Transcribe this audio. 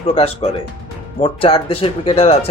প্রকাশ করে। মোট 4 দেশের ক্রিকেটার আছেন।